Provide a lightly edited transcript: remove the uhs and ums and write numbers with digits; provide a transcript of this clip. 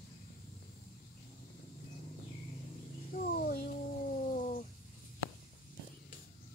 Tuh, yuk.